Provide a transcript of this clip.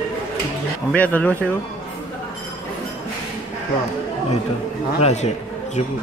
Ambiak talua ciek tu. Oh, itu. Hah? Bara ciek? 70.